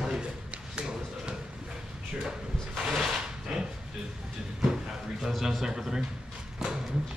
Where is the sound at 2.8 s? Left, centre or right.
Centre.